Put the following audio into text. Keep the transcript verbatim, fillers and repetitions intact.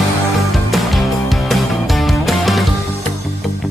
(no speech)